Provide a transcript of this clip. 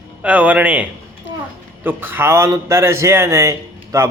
એ વરણી, તું ખાવાનું તારે છે નહીં તો આ.